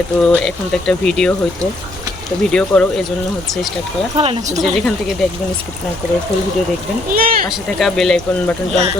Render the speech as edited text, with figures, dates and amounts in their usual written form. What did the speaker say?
তো এখন তো একটা ভিডিও হইতো, তো ভিডিও করো, এজন্য হচ্ছে স্টার্ট করা। তো যে যেখান থেকে দেখবেন স্কিপ না করে ফুল ভিডিও দেখবেন, পাশে থাকা বেল আইকন বাটনটা অন।